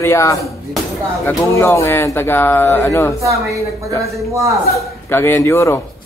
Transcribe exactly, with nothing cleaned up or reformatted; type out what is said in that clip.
Area, Kagunglong and taga ano, May nagpadala sa imo ah. Cagayan de Oro.